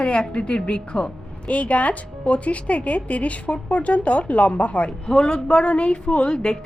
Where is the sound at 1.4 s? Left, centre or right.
Left.